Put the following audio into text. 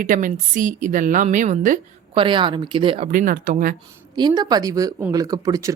Vitamin C இதெல்லாமே வந்து குறைய ஆரம்பிக்குது அப்படின்னு அர்த்தங்க. இந்த பதிவு உங்களுக்கு பிடிச்சிருக்கு.